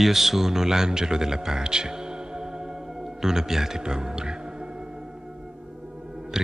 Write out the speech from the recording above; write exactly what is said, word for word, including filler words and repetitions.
Io sono l'angelo della pace. Non abbiate paura.